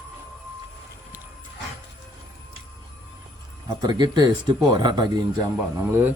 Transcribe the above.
അത്രയ്ക്ക് taste പോരാട്ടാ green ചാമ്പ. നമ്മൾ